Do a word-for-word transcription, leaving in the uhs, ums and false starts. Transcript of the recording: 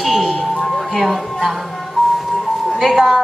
되었다. 내가.